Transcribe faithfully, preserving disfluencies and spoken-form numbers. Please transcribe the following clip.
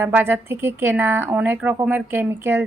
বাজার থেকে কেনা অনেক রকমের কেমিক্যাল।